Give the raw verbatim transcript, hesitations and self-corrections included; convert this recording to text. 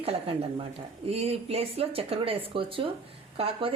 కలకండ అనమాట. ఈ ప్లేస్లో చక్కెర కూడా వేసుకోవచ్చు, కాకపోతే.